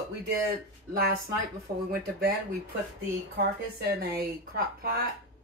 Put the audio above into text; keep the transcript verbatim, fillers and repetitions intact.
What we did last night before we went to bed, we put the carcass in a crock pot.